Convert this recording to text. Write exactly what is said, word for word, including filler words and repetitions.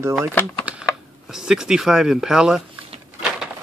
I like them. A sixty-five Impala.